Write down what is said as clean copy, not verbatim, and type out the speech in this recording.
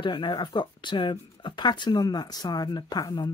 I don't know. I've got a pattern on that side and a pattern on